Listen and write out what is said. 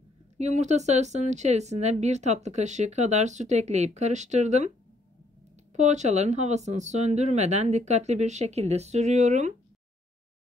Yumurta sarısının içerisine bir tatlı kaşığı kadar süt ekleyip karıştırdım. Poğaçaların havasını söndürmeden dikkatli bir şekilde sürüyorum.